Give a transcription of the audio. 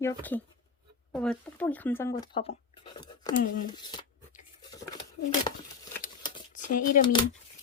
이렇게. 뽁뽁이 감싼 것도 봐봐. 이게 제 이름이.